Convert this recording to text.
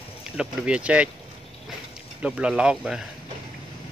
លុបលវាចែកលុបលឡោកបាទ។